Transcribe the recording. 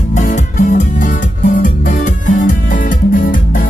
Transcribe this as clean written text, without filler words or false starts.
(no speech)